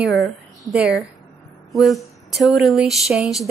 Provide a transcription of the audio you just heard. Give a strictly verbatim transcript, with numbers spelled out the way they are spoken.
Mirror there will totally change.